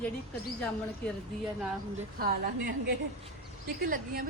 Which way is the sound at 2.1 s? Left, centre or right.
Right.